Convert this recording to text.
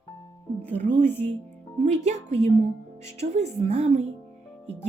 Друзі, ми дякуємо, що ви з нами.